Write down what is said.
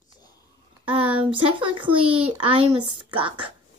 Technically, I'm a skunk.